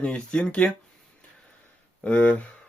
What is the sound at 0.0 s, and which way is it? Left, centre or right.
Speech, left.